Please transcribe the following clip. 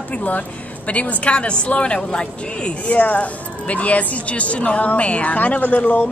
Look, but he was kind of slow, and I was like, geez. Yeah. But yes, he's just an old man. Kind of a little old.